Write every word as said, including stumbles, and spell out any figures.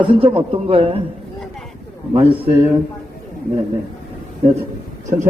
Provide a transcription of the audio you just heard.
맛은 좀 어떤가요? 맛있어요? 네네. 네, 천천히.